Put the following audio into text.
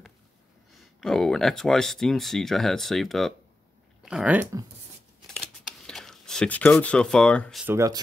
Oh, an XY Steam Siege I had saved up. Alright. 6 codes so far. Still got